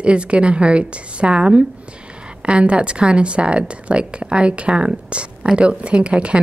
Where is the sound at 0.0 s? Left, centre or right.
Right.